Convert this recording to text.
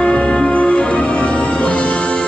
(no speech)